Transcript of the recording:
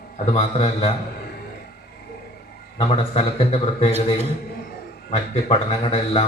അതുമാത്രമല്ല, നമ്മുടെ സ്ഥലത്തിന്റെ പ്രത്യേകതയും മറ്റ് പഠനങ്ങളെല്ലാം.